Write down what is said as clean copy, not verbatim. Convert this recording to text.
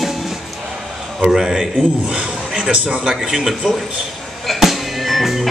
All right. Ooh, man, that sounds like a human voice.